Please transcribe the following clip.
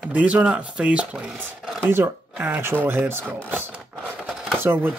These are not faceplates. These are actual head sculpts. So with